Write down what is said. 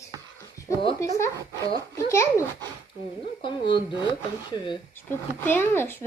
Je peux couper ça? Corta. Pequeno? Non, comme en deux, comme tu veux. Je peux couper un, je